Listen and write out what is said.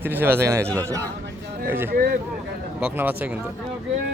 30-এ বেচা কেনা হয়েছে দর্শক। এই যে বকনা বাচ্চা কিন্তু।